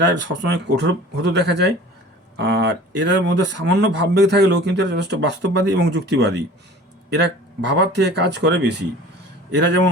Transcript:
সবসময় কঠোর হতে দেখা যায়। আর এদের মধ্যে সামান্য ভাববেগ থাকলেও কিন্তু এরা যথেষ্ট বাস্তববাদী এবং যুক্তিবাদী। এরা ভাবার থেকে কাজ করে বেশি। এরা যেমন।